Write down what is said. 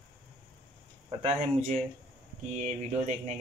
पता है मुझे कि ये वीडियो देखने के।